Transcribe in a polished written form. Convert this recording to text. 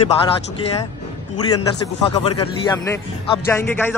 बाहर आ चुके हैं, पूरी अंदर से गुफा कवर कर ली है हमने। अब जाएंगे गाइस।